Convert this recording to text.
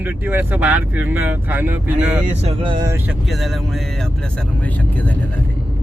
ड्युटीवर असं बाहेर फिरणं, खाणं पिणं. आणि हे सगळं शक्य झाल्यामुळे आपल्या सरांमुळे शक्य झालेलं आहे.